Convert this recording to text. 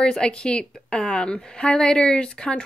I keep highlighters, contour.